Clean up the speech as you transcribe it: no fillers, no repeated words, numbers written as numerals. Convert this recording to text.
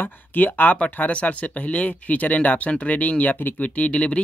कि आप 18 साल से पहले future and option trading या फिर इक्विटी डिलीवरी।